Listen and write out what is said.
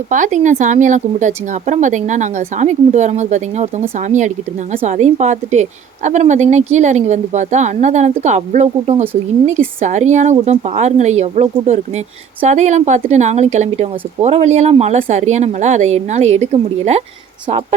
பார்த்தீங்கன்னா சாமியெல்லாம் கும்பிட்டாச்சுங்க. அப்புறம் பார்த்தீங்கன்னா நாங்கள் சாமி கும்பிட்டு வரும்போது பார்த்தீங்கன்னா ஒருத்தவங்க சாமி ஆடிக்கிட்டு இருந்தாங்க. ஸோ அதையும் பார்த்துட்டு அப்புறம் பார்த்தீங்கன்னா கீழே இறங்கி வந்து பார்த்தா அன்னதானத்துக்கு அவ்வளோ கூட்டங்க. ஸோ இன்றைக்கி சரியான கூட்டம் பாருங்களேன் எவ்வளோ கூட்டம் இருக்குன்னு. ஸோ அதையெல்லாம் பார்த்துட்டு நாங்களும் கிளம்பிட்டோங்க. ஸோ போகிற வழியெல்லாம் மழை, சரியான மழை, அதை என்னால் எடுக்க முடியலை. ஸோ அப்புறம்.